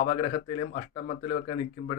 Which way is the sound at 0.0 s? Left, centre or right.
Left.